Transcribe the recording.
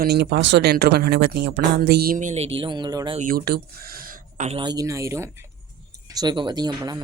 நீங்கள் password enter பண்ணோடனே பார்த்தீங்க அப்படின்னா அந்த இமெயில் ஐடியில் உங்களோட யூடியூப் லாகின் ஆயிரும். ஸோ இப்போ பார்த்தீங்க அப்படின்னா.